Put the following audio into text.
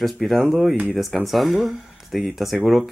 Respirando y descansando, y te aseguro.